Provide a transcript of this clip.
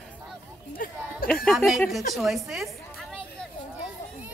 I make good choices.